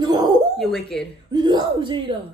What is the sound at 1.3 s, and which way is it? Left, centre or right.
Speech, centre.